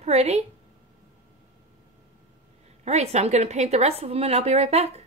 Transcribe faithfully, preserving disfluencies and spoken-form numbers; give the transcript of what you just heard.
Pretty? All right, so I'm gonna paint the rest of them and I'll be right back.